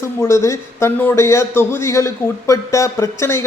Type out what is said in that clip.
பொழுது தன்னுடைய தொகுதிகளுக்கு உட்பட்ட பிரச்சனைகள்.